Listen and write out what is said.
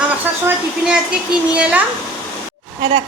আসার সময় টিফিনে আজকে কি নিয়ে এলাম, হ্যাঁ।